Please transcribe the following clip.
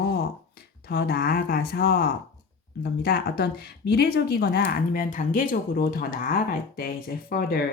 더 나아가서 겁니다. 어떤 미래적이거나 아니면 단계적으로 더 나아갈 때 이제 further.